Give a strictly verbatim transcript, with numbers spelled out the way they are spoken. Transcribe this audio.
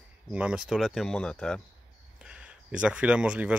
Mamy stuletnią monetę i za chwilę możliwe,